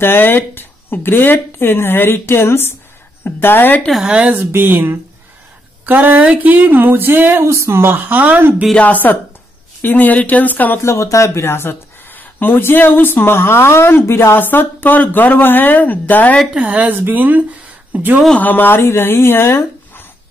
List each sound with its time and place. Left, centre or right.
0.0 s speech: left
4.0 s speech: centre
4.5 s speech: right
7.5 s speech: right
8.7 s speech: left
10.8 s speech: left
16.5 s speech: right
18.4 s speech: left